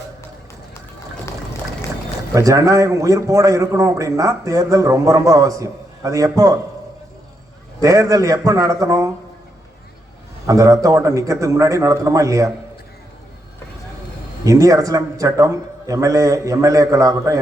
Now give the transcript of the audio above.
இப்போ ஜனநாயகம் உயிர்ப்போட இருக்கணும் அப்படின்னா தேர்தல் ரொம்ப ரொம்ப அவசியம். அது எப்போ தேர்தல் எப்போ நடத்தணும்? அந்த ரத்த ஓட்டம் நிற்கிறதுக்கு முன்னாடி நடத்தணுமா இல்லையா? இந்திய அரசியலமைப்பு சட்டம் எம்எல்ஏக்கள் ஆகட்டும்.